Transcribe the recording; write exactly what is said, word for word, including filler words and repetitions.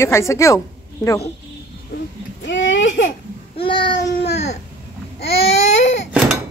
यो खाइसक्यौ? ल्याऊ।